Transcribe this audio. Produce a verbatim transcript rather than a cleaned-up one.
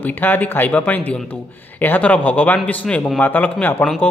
ପିଠା ଆଦି ଖାଇବା ପାଇଁ ଦିଅନ୍ତୁ। ଏହାଦ୍ୱାରା ଭଗବାନ ବିଷ୍ଣୁ ଏବଂ ମାତା ଲକ୍ଷ୍ମୀ ଆପଣଙ୍କ।